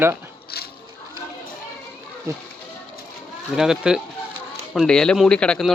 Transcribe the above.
ഇതിനകത്ത് ഉണ്ട്, ഇല മൂടി കിടക്കുന്ന.